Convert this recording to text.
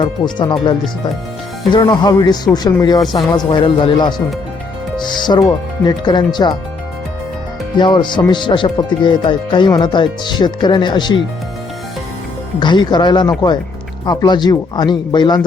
पोहोचताना आपल्याला दिसत आहे. मित्रांनो, हा व्हिडिओ सोशल मीडियावर चांगलाच व्हायरल झालेला असून सर्व नेटकऱ्यांच्या यावर संमिश्र अशा प्रतिक्रिया येत आहेत. काही म्हणत आहेत, शेतकऱ्याने अशी घाई करायला नको आहे, आपला जीव आणि बैलांचा.